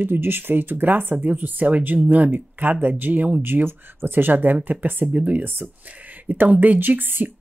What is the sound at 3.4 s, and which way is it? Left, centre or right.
Speech, right.